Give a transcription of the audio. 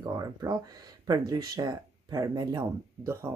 Cigaren, pra, përndryshe për me lamë duhan.